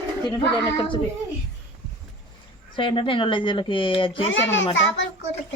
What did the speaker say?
తినుకు ఇక్కడ చూపి. సో ఏంటంటే నేను వీళ్ళకి అది చేశాను అనమాట.